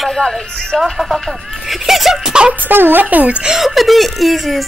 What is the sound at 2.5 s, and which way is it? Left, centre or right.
Speech, right.